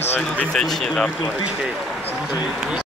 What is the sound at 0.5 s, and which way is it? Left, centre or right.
Speech, centre.